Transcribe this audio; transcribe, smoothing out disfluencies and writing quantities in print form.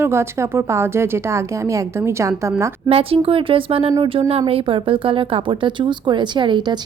গজ কাপড় পাওয়া যায়, যেটা আগে আমি একদমই জানতাম না। ম্যাচিং করে ড্রেস বানানোর জন্য আমরা এই পার্পল কালার কাপড়টা চুজ করেছি, আর এইটা।